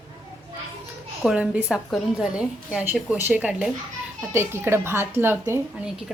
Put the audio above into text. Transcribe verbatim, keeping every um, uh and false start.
कोळंबी साफ करून झाले, हे असे कोशे काढले. आता एकीकडे भात लावते आणि एकीकडे.